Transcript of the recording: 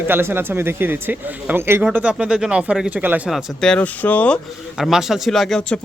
Collection আছে, আমি দেখিয়ে দিচ্ছি। এবং এই ঘরটাতে আপনাদের জন্য অফারের কিছু কালেকশন আছে 1300, আর মার্শাল ছিল আগে হচ্ছে।